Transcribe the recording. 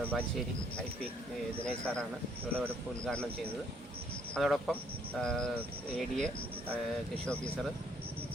Balussery IP Dinesh സാറാണ് വിളവെടുപ്പ് ഉദ്ഘാടനം ചെയ്തത്. അതോടൊപ്പം ADA, കൃഷി ഓഫീസർ.